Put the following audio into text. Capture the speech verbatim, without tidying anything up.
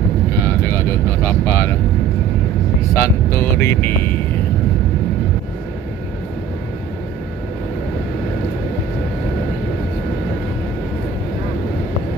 Ha, tengok tu, nak sampai dah. Santorini.